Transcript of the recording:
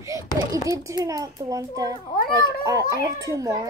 But it did turn out the ones that, like, I have two more.